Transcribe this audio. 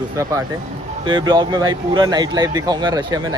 दूसरा पार्ट है। तो ये ब्लॉग में भाई पूरा नाइट लाइफ दिखाऊंगा रशिया में।